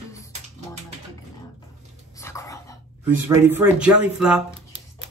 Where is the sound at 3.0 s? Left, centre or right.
Centre.